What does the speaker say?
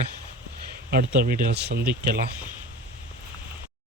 அடுத்த வீடியோ சந்திக்கலாம்.